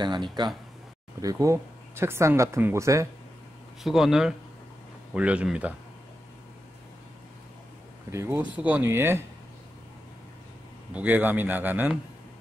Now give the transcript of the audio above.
발생하니까. 그리고 책상 같은 곳에 수건을 올려줍니다. 그리고 수건 위에 무게감이 나가는